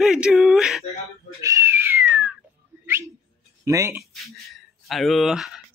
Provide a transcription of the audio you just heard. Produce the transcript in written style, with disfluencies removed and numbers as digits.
এইটো নেই আৰু।